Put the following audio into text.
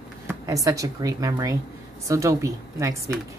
I have such a great memory. So Dopey next week.